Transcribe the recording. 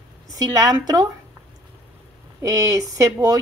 Cilantro, cebolla.